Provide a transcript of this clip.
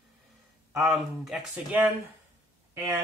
X again, and